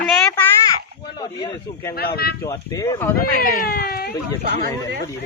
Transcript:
แน่ป้า พอดีเลยซุ่มแข่งเราจอดเต็ม ไปเหยียบขี้เลยเนี่ยพอดี.